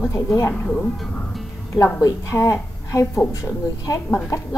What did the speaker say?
Có thể gây ảnh hưởng. Lòng vị tha hay phụng sự người khác bằng cách.